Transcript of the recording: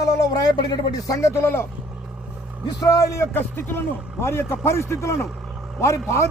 వ్రాయబడినటువంటి సంగతులలో ఇశ్రాయేలు యొక్క స్థితులను, వారి యొక్క పరిస్థితులను, వారి బాధ.